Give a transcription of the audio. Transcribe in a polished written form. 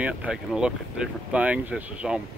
Taking a look at different things. This is on